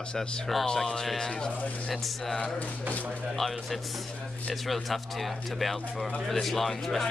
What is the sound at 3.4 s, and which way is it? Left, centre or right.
Speech, centre.